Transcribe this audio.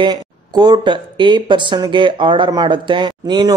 Court ಈ ಪರ್ಸನ್ಗೆ order ಮಾಡುತ್ತೆ, ನೀನು.